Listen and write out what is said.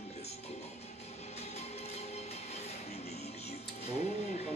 This alone. We need you. Oh.